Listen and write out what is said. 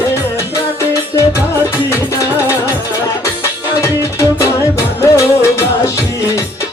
প্রাণেতে বাঁচি না, আমি তোমায় ভালোবাসি।